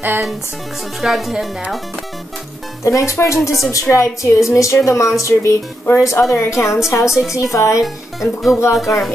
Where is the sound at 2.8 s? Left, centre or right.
Left.